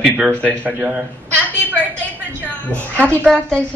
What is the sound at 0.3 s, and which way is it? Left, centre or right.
Speech, centre.